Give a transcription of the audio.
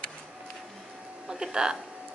Look at that.